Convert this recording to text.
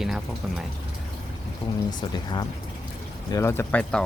นะครับพบกันใหม่ พรุ่งนี้สวัสดีครับ เดี๋ยวเราจะไปต่อ